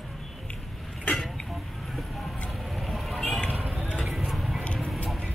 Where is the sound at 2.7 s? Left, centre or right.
Centre.